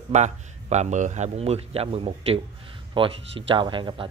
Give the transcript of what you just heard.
3 và M240 giá 11 triệu. Rồi, xin chào và hẹn gặp lại.